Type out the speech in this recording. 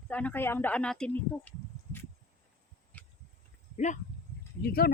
Saan na kaya ang daan natin nito? La, ligaw.